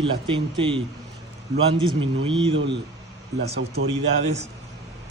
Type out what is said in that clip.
Latente y lo han disminuido las autoridades.